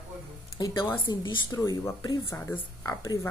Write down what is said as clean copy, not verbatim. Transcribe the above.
Então, assim, destruiu a privada.